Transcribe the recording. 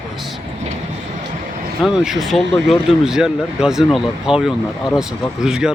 Burası. Hemen şu solda gördüğümüz yerler gazinolar, pavyonlar, ara sokak, rüzgar.